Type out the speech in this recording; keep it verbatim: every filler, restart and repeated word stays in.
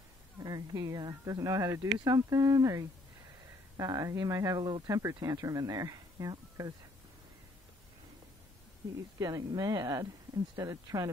Or he uh, doesn't know how to do something, or he, uh, he might have a little temper tantrum in there, yeah, because he's getting mad instead of trying to.